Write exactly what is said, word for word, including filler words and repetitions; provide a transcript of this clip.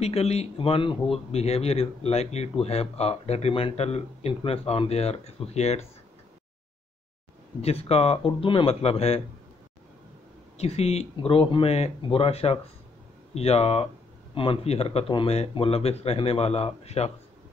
Typically one whose behavior is likely to have a detrimental influence on their associates. जिसका उर्दू में मतलब है किसी ग्रोह में बुरा शख्स या मनफी हरकतों में मुलव्विस रहने वाला शख्स।